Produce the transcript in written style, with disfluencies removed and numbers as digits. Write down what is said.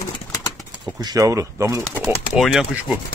O kuş yavru. Oynayan kuş bu.